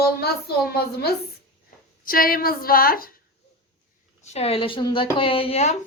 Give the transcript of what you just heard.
Olmazsa olmazımız çayımız var. Şöyle şunu da koyayım.